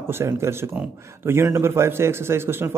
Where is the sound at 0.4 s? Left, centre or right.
Right.